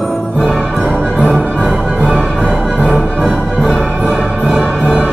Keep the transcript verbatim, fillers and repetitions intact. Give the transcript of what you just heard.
(no speech)